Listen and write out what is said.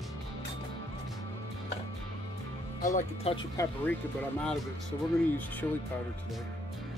I like a touch of paprika, but I'm out of it, so we're going to use chili powder today.